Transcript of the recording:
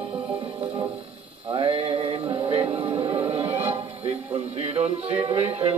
Ein Wind weht von Süd und zieht mich.